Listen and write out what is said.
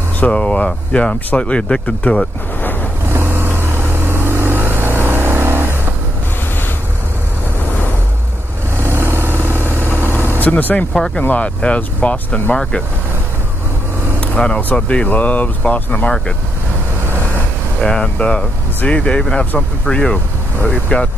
So yeah, I'm slightly addicted to it. It's in the same parking lot as Boston Market. I know SubD loves Boston Market. And Z, they even have something for you. They've got